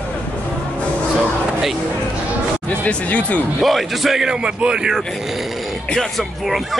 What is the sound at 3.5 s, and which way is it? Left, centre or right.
A man's voice, centre.